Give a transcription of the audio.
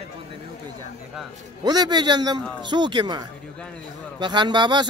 ودې پېژندم؟ څوک یم؟ د خان بابا.